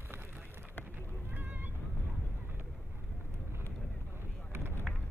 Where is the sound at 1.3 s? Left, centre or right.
Right.